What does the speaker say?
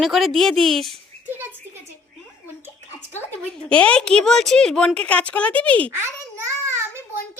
মনে করে দিয়ে দিস. ঠিক আছে, ঠিক আছে। বোনকে কাঁচকলা দেবো। এই কি বলছিস, বোনকে কাঁচকলা দিবি? আরে না, আমি বোনকে।